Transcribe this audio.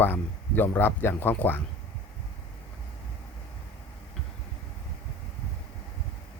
ความยอมรับอย่างกว้างขวาง